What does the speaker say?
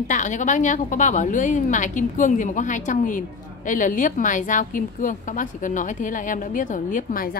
Tạo nha các bác nhá, không có bao bảo lưỡi mài kim cương gì mà có 200.000. Đây là liếp mài dao kim cương, các bác chỉ cần nói thế là em đã biết rồi, liếp mài dao.